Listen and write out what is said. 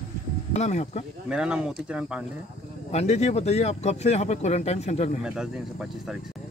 क्या नाम है आपका? मेरा नाम मोतीचरण पांडे है। पांडे जी बताइए, आप कब से यहाँ पर क्वारंटाइन सेंटर में? मैं 10 दिन से, 25 तारीख से।